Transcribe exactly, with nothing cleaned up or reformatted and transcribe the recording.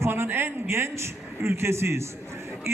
Avrupa'nın en genç ülkesiyiz.